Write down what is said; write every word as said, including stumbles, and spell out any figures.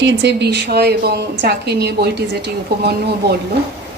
যে বিষয় এবং যাকে নিয়ে বইটি, যেটি উপমন্যু বলল।